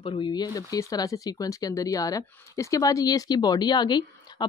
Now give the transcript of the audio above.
पर हुई हुई है, जबकि इस तरह से सीक्वेंस के अंदर ही आ रहा है। इसके बाद ये इसकी बॉडी आ गई। अब।